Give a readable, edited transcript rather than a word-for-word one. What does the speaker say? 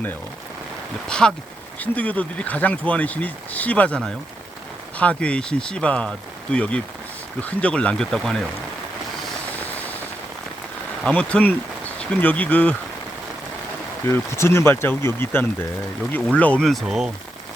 네요. 힌두교도들이 가장 좋아하는 신이 시바잖아요. 파괴의 신 시바도 여기 그 흔적을 남겼다고 하네요. 아무튼 지금 여기 그 부처님 발자국이 여기 있다는데 여기 올라오면서.